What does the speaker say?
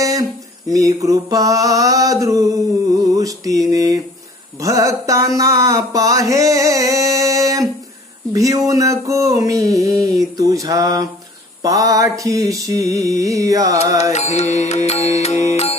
मी कृपा दृष्टीने भक्तांना पाहे, भिवू नको मी तुझ्या पाठीशी आहे.